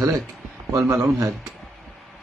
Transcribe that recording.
الهلاك والملعون هالك.